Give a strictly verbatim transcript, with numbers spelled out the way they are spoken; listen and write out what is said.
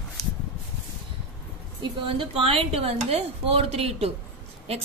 இப்போ வந்து பாயிண்ட் வந்து four three two.